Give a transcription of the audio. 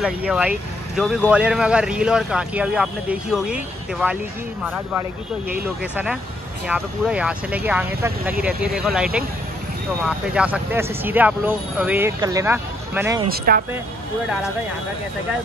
लगी है भाई। जो भी ग्वालियर में अगर रील और कहाँ की अभी आपने देखी होगी दिवाली की महाराज बाड़े की, तो यही लोकेशन है। यहाँ पे पूरा यहाँ से लेके आगे तक लगी रहती है देखो लाइटिंग, तो वहाँ पे जा सकते हैं। ऐसे सीधे आप लोग वेट कर लेना। मैंने इंस्टा पे पूरा डाला था यहाँ का कैसा क्या है।